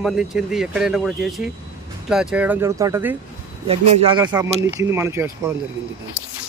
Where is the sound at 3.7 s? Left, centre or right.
Right.